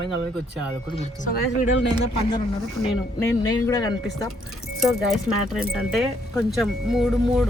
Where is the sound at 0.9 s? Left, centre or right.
Centre.